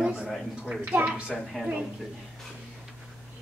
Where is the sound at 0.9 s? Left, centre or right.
Right.